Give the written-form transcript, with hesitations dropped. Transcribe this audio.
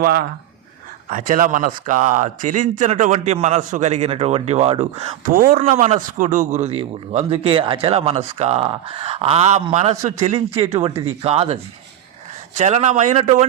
అచల మనస్కా, చలించినటువంటి మనస్సు కలిగినటువంటి వాడు పూర్ణ మనస్కుడు గురుదేవులు. అందుకే అచల మనస్కా, ఆ మనస్సు చలించేటువంటిది కాదది, చలనమైనటువంటి.